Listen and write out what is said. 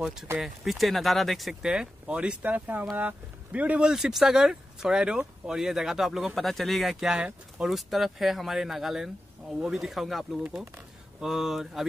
पहुंच चुके हैं, पीछे नज़ारा देख सकते हैं। और इस तरफ है हमारा ब्यूटीफुल शिवसागर चराइदेव, और ये जगह तो आप लोगों को पता चलेगा क्या है। और उस तरफ है हमारे नागालैंड, और वो भी दिखाऊंगा आप लोगों को। और अभी।